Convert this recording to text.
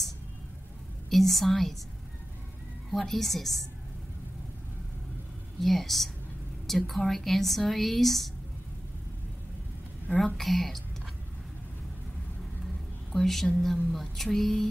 Inside. What is it? Yes, the correct answer is rocket. Question number 3.